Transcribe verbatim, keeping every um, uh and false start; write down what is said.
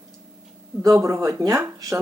Доброго дня, шановні!